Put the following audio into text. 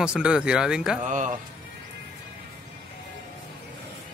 వస్తుంటుంది కదా శ్రీరామ్ అది ఇంకా.